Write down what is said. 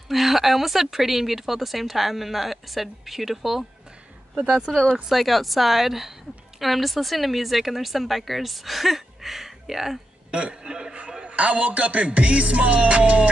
I almost said pretty and beautiful at the same time, and I said beautiful. But that's what it looks like outside. And I'm just listening to music and there's some bikers. Yeah. Look, I woke up in beast mode.